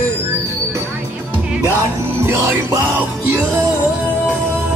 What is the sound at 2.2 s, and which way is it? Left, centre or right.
Music, right.